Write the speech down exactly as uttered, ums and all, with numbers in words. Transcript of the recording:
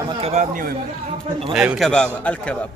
ئەمە کەباب نییە، ئەمە الکەبابە، الکەباب.